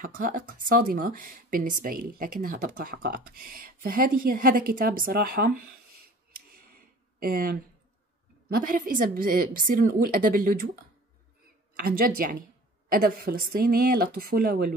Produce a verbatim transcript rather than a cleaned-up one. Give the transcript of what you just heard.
حقائق صادمة بالنسبة لي، لكنها تبقى حقائق. فهذه هذا كتاب بصراحة ما بعرف إذا بصير نقول أدب اللجوء عن جد، يعني أدب فلسطيني للطفولة.